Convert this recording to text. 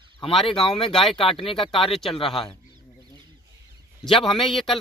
हमारे गांव में गाय काटने का कार्य चल रहा है। जब हमें ये कल